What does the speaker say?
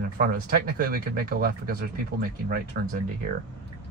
In front of us. Technically, we could make a left because there's people making right turns into here.